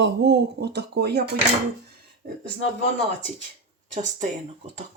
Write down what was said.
Вагу отако. Я поділю на 12 частинок. Отако.